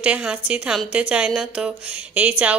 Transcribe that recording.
হাসি থামতে চায় না। তো এই।